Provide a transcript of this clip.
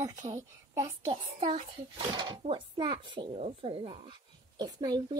Okay, let's get started. What's that thing over there? It's my wheel.